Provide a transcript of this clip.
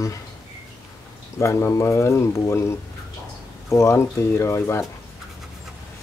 បាន 19200 វ៉ាត់។